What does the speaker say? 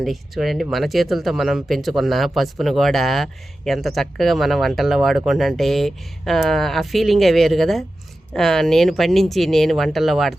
చూడండి, మన చేతులతో మనం పెంచుకున్న పసుపును కూడా ఎంత చక్కగా మనం వంటల్లో వాడుకుంటుంటే ఆ ఫీలింగే వేరు కదా. నేను పండించి నేను వంటల్లో.